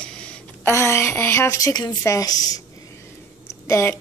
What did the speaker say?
I have to confess that